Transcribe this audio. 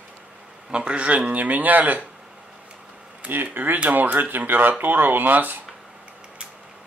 Напряжение не меняли. И видим, уже температура у нас.